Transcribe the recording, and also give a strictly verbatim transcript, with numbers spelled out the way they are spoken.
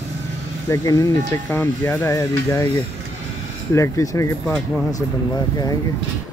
लेकिन इनसे काम ज़्यादा है। अभी जाएंगे इलेक्ट्रीशियन के पास, वहाँ से बनवा के आएंगे।